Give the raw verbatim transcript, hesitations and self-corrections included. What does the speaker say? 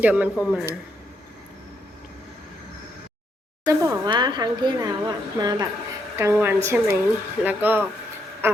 เดี๋ยวมันคงมา จะบอกว่าครั้งที่แล้วอ่ะมาแบบกลางวันใช่ไหม แล้วก็